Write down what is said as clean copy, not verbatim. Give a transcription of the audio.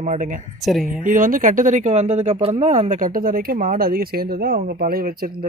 மாடுங்க. சரிங்க. இது வந்து கட்டுத்தரைக்கு வந்ததுக்கு அப்புறம் தான் அந்த கட்டுத்தரைக்கு மாடு அதிகம் சேர்ந்ததா அவங்க பழைய வச்சிருந்த.